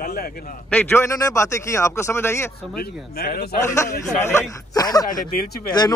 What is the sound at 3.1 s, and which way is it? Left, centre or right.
Speech, left.